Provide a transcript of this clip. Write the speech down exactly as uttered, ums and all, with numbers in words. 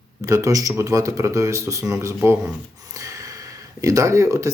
Для того, щоб будувати правдивий стосунок з Богом. І далі отець